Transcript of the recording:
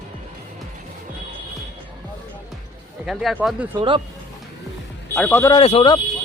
এখান থেকে আর কত দূর সৌরভ? আর কতটা রে সৌরভ?